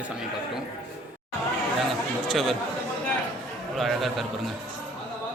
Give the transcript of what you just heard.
சாமியை பார்த்துட்டோம். இதாங்க உற்சவர், எவ்வளோ அழகாக இருக்கார் பாருங்க.